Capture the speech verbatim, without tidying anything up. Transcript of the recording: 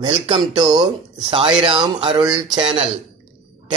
Welcome to Sairam Arul channel.